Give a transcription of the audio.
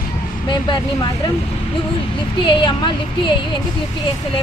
మెంబర్ని మాత్రం నువ్వు లిఫ్ట్ చేయమ్మా, లిఫ్ట్ చేయు, ఎందుకు లిఫ్ట్ చేస్తలేవు?